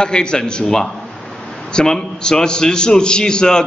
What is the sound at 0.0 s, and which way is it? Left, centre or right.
A man's voice, centre.